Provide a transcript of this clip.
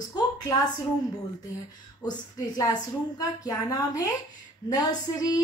उसको क्लासरूम बोलते हैं। उस क्लासरूम का क्या नाम है? नर्सरी।